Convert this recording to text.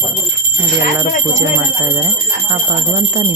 ನೋಡಿ, ಎಲ್ಲರೂ ಪೂಜೆ ಮಾಡ್ತಾ ಇದ್ದಾರೆ. ಆ ಭಗವಂತ.